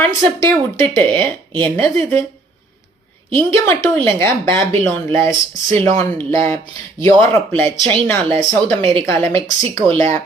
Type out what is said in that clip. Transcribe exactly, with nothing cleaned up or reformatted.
கான்செப்டே விட்டுட்டு என்னது இது? இங்கே மட்டும் இல்லைங்க, பேபிலோனில், சிலோனில், யூரோப்பில், சைனாவில், சவுத் அமெரிக்காவில், மெக்சிகோவில்.